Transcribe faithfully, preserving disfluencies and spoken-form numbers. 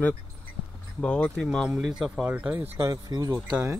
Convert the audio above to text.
बहुत ही मामूली सा फॉल्ट है, इसका एक फ्यूज होता है।